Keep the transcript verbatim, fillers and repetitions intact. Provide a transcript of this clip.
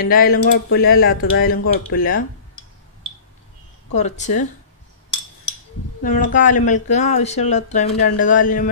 ആയാലും കുഴപ്പമില്ല, അല്ലാത്തതായാലും കുഴപ്പമില്ല. കുറച്ച് നമ്മളെ കാലുമൽക്ക് ആവശ്യമുള്ള അത്രയും രണ്ട് കാലിനും.